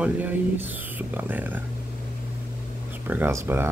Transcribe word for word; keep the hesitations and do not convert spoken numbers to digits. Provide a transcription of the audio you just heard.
Olha isso, galera. Supergasbras.